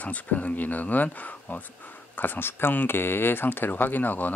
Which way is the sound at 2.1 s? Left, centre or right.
Left.